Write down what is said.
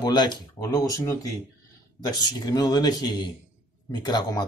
Μπολάκι. Ο λόγος είναι ότι, εντάξει, το συγκεκριμένο δεν έχει μικρά κομματάκια.